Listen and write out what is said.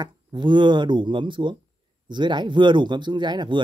Vừa đủ ngấm xuống dưới đáy, vừa đủ ngấm xuống dưới đáy là vừa.